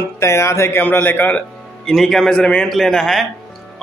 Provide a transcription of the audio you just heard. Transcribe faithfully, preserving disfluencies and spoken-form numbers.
तैनात है कैमरा लेकर, इन्हीं का मेजरमेंट लेना है।